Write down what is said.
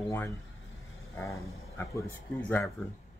One, I put a screwdriver.